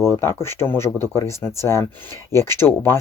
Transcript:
Також, що може бути корисне, це якщо у вас